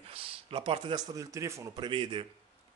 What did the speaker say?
La parte destra del telefono prevede